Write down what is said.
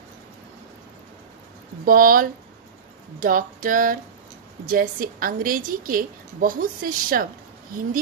Ball, doctor जैसे अंग्रेजी के बहुत से शब्द हिंदी।